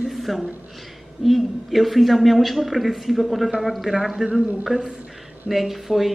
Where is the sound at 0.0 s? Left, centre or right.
Centre.